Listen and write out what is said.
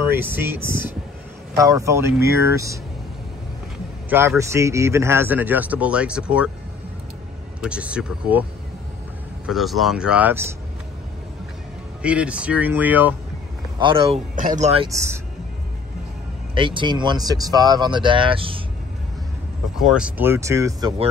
Seats, power folding mirrors. Driver's seat even has an adjustable leg support, which is super cool for those long drives. Heated steering wheel, auto headlights, 18165 on the dash. Of course, Bluetooth, the